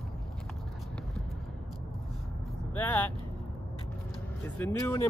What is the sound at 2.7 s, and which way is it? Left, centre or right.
Speech, centre.